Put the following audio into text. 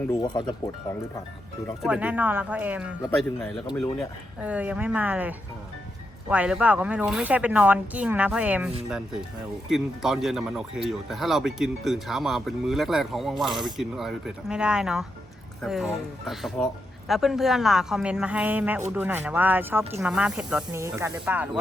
ดูว่าเขาจะปวดท้องหรือเปล่าครับดูน้อง ปวดแน่นอนแล้วพ่อเอ็ม แล้วไปถึงไหนแล้วก็ไม่รู้เนี่ย เออ ยังไม่มาเลย ไหวหรือเปล่าก็ไม่รู้ไม่ใช่ไปนอนกิ้งนะพ่อเอ็ม นั่นสิแม่อูกินตอนเย็นน่ะมันโอเคอยู่ แต่ถ้าเราไปกินตื่นเช้ามาเป็นมื้อแรกๆท้องว่างๆแล้วไปกินอะไรเผ็ดๆอะ ไม่ได้เนาะ แสบท้องกัดกระเพาะ แล้วเพื่อนๆล่ะคอมเมนต์มาให้แม่อูดูหน่อยนะว่าชอบกินมาม่าเผ็ดรสนี้กันหรือเปล่าหรือว่า